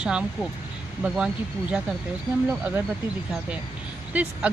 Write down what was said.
शाम को भगवान की पूजा करते हैं, उसमें हम लोग अगरबत्ती दिखाते हैं। तो इस